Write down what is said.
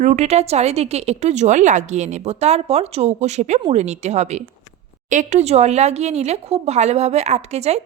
রুটিটার চারিদিকে একটু জল লাগিয়ে নেব, তারপর চৌকো শেপে মুড়ে নিতে হবে। একটু জল লাগিয়ে নিলে খুব ভালোভাবে আটকে যায়।